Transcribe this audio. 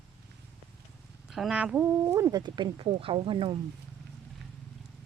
ข้างหน้าพู้นก็จะเป็นภูเขาพนม